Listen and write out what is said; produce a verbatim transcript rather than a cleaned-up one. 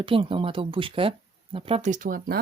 Piękną ma tą buźkę, naprawdę jest ładna.